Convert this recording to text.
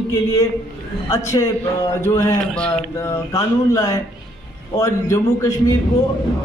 के लिए अच्छे जो है कानून लाए और जम्मू कश्मीर को।